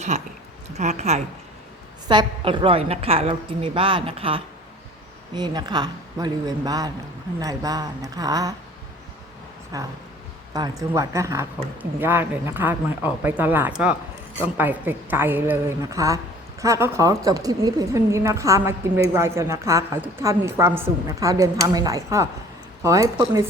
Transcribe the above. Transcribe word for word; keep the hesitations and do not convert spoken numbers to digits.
ไข่นะคะไข่ แซ่บอร่อยนะคะ เรากินในบ้านนะคะ นี่นะคะ บริเวณบ้านข้างในบ้านนะคะ ค่ะ ต่างจังหวัดก็หาของกินยากเลยนะคะ มันออกไปตลาดก็ต้องไปไกลๆเลยนะคะค่ะก็ขอจบคลิปนี้เพียงเท่านี้นะคะ มากินไวๆกันนะคะ ขอให้ทุกท่านมีความสุขนะคะ เดินทางไปไหนก็ ขอให้พบใน